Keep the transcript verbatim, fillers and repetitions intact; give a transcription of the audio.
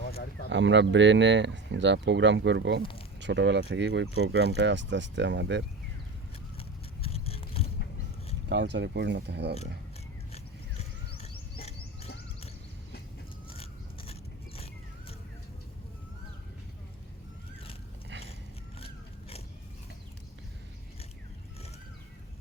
আমরা ব্রেনে যা প্রোগ্রাম করব ছোটোবেলা থেকেই, ওই প্রোগ্রামটাই আস্তে আস্তে আমাদের কালচারে পরিণত হয়ে যাবে।